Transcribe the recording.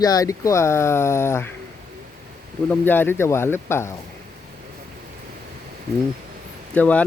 ยายดีกว่า ดูนมยายที่จะหวานหรือเปล่า จะหวาน